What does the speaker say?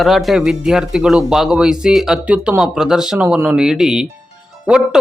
Karate ವಿದ್ಯಾರ್ಥಿಗಳು ಭಾಗವಹಿಸಿ ಅತ್ಯುತ್ತಮ ಪ್ರದರ್ಶನವನ್ನು ನೀಡಿ ಒಟ್ಟು.